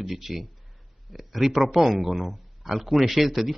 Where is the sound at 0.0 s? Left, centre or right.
Centre.